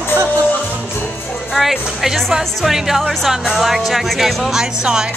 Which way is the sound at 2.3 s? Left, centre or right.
Centre.